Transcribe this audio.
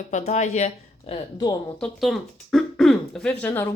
Випадає дому. Тобто ви вже на роботі.